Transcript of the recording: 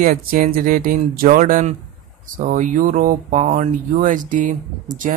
Exchange rate in Jordan. So euro, pound, USD,